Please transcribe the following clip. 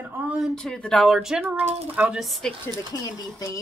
And on to the Dollar General. I'll just stick to the candy theme.